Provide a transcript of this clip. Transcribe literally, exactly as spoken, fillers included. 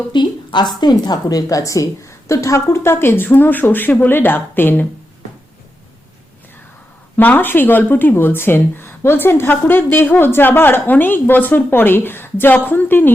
লোকটি আসতেন ঠাকুরের কাছে, তো ঠাকুর তাকে ঝুনো সর্ষে বলে ডাকতেন। মা সেই গল্পটি বলছেন বলছেন ঠাকুরের দেহ যাবার অনেক বছর পরে যখন তিনি।